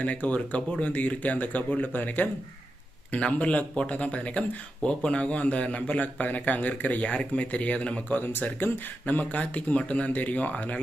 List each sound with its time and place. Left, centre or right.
0.0 s speech: left